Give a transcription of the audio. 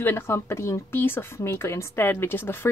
An accompanying piece of Meiko instead, which is the